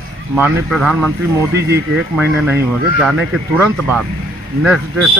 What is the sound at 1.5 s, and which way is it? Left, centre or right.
Speech, right.